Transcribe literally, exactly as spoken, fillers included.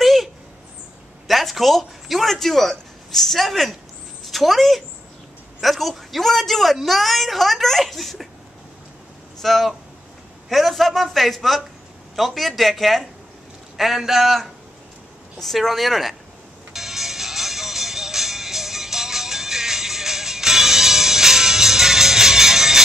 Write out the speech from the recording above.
That's cool. You wanna do a seven twenty? That's cool. You wanna do a nine hundred? So, hit us up on Facebook. Don't be a dickhead. And, uh, we'll see you on the internet.